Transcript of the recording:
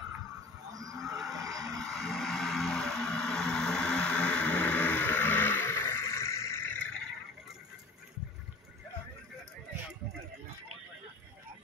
(no speech)